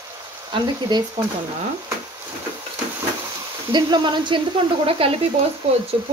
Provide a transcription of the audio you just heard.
అందుకు ఇది వేసుకుంటున్నా. దీంట్లో మనం చింతపండు కూడా కలిపి పోసుకోవచ్చు.